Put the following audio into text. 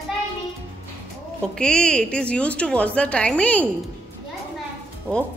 Timing. Okay, it is used to watch the timing. Yes, ma'am.